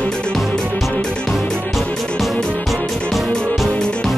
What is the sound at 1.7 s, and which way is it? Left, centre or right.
Music, centre.